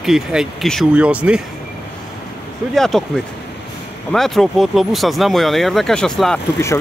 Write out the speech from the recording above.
Kisúlyozni. Tudjátok mit? A metrópótló busz az nem olyan érdekes, azt láttuk is a